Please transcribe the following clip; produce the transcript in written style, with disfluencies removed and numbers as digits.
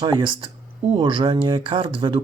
Jest ułożenie kart według